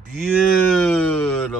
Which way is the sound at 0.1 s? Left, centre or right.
Centre.